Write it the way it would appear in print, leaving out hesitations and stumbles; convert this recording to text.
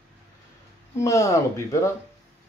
Malo bibera.